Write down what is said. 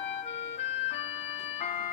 (no speech)